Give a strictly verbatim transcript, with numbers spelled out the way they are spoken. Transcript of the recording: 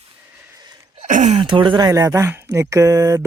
थोडंच राहिलं आता एक.